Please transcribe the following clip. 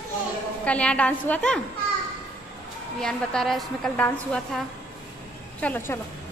कल यहाँ डांस हुआ था, वियान बता रहा है उसमें कल डांस हुआ था। चलो चलो।